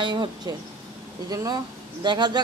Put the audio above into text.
হচ্ছে। এই জন্য দেখা যাক।